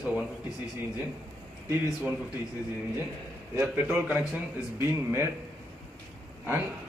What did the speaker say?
150cc engine, TVS 150cc engine. Their petrol connection is being made and